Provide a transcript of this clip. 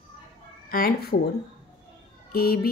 And 4 AB.